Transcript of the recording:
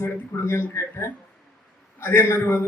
நடத்தி கொடுங்கன்னு கேட்டேன். அதே மாதிரி வந்து.